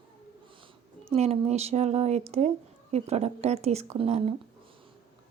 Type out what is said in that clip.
నేను మీషోలో అయితే ఈ ప్రోడక్ట్ తీసుకున్నాను.